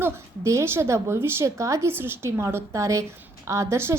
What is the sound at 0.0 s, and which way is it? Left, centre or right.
A woman's voice, right.